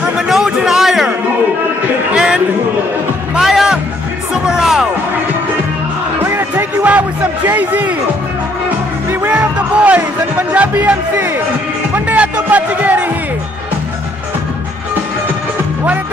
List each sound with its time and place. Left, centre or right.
0.3 s music: centre
2.1 s a sound: centre
3.3 s music: centre
6.2 s music: right
9.3 s music: centre
10.5 s speech: centre
11.9 s music: centre